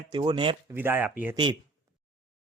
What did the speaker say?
તેઓને વિદાય આપી હતી.